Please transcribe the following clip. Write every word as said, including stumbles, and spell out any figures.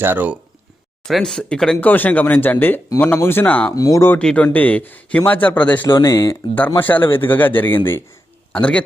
Friends, ఇక్కడ ఇంకో విషయం గమనించండి. మొన్న ముగిసిన మూడో టీ ట్వంటీ హిమాచల్ ప్రదేశ్లోని ధర్మశాల వేదికగా జరిగింది. అందరికీ.